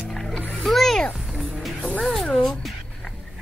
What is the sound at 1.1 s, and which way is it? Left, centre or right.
Music, centre.